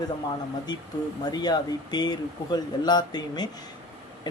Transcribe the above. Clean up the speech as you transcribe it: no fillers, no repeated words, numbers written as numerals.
விதமான மதிப்பு, மரியாதை, பேரு, புகழ் எல்லாத்தையுமே.